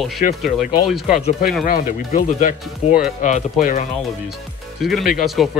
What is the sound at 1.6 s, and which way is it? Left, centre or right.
Speech, left.